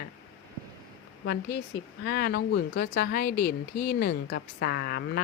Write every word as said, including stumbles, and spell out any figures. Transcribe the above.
วันที่สิบห้าน้องหวึงก็จะให้เด่นที่หนึ่งกับสามนะ